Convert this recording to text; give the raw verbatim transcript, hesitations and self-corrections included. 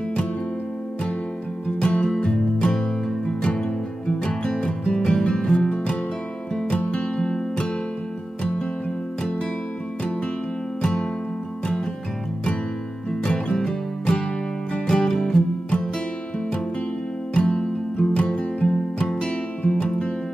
(no speech)